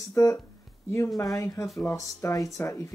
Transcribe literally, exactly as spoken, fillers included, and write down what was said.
That you may have lost data if